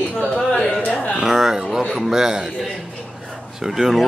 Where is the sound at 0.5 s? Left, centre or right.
Left.